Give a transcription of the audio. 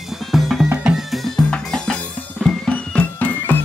(no speech)